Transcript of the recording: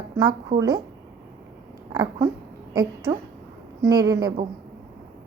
ঢাকনা খুলে এখন একটু নেড়ে নেব।